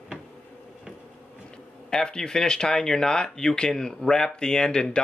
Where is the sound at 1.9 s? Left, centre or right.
Centre.